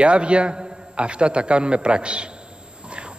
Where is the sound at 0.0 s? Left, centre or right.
Right.